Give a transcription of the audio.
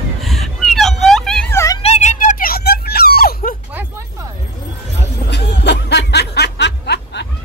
We got more pizza and Megan dropped it on the floor. Where's my phone?